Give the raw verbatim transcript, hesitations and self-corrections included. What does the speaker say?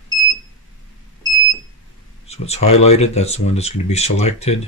So it's highlighted, that's the one that's going to be selected.